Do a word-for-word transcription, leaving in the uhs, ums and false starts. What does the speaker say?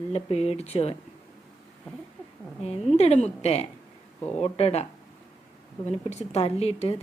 നല്ല പേടിച്ചു അവൻ. എന്തെട മുത്തേ, പോട്ടടാ. ഇവനെ പിടിച്ച് തല്ലിയിട്ട്.